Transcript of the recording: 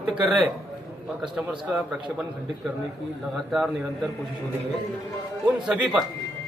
कर रहे हैं और कस्टमर्स का प्रक्षेपण खंडित करने की लगातार निरंतर कोशिश हो रही है। उन सभी पर।